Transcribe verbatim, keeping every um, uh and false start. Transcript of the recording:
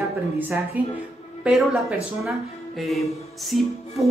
Aprendizaje, pero la persona eh, sí puede.